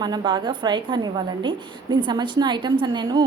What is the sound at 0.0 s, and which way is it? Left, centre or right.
A woman's voice, centre.